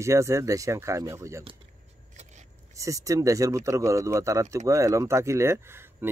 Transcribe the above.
Asé, dec yián kamiyab ói zagói. Sistem decór bútore goré dé, taráttu uggúa elóm tákile.